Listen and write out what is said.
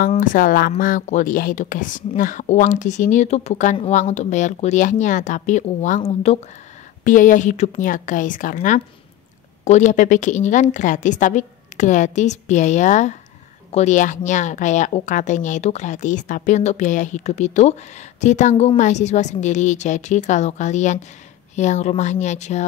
Selama kuliah itu guys. Nah, uang di sini itu bukan uang untuk bayar kuliahnya, tapi uang untuk biaya hidupnya guys. Karena kuliah PPG ini kan gratis, tapi gratis biaya kuliahnya, kayak UKT-nya itu gratis, tapi untuk biaya hidup itu ditanggung mahasiswa sendiri. Jadi kalau kalian yang rumahnya jauh